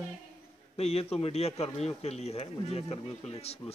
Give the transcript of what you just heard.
नहीं, ये तो मीडिया कर्मियों के लिए है, मीडिया कर्मियों के लिए एक्सक्लूसिव।